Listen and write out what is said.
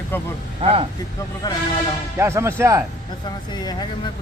टिक्कापुर। हाँ। टिक्कापुर का रहने वाला हूँ। क्या समस्या है? समस्या ये है कि मैं।